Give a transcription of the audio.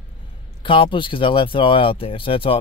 accomplished because I left it all out there. So that's all.